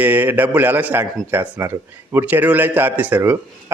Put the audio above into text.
డబ్బులు ఎలా శాంక్షన్ చేస్తున్నారు? ఇప్పుడు చెరువులు అయితే ఆపేశారు.